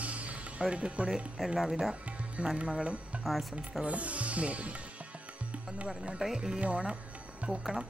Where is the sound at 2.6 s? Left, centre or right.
Right.